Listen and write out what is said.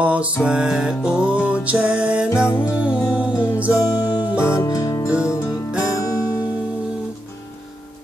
Xòe ô che nắng dâm màn đường em.